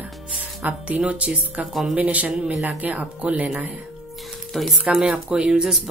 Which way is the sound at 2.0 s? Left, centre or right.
Right.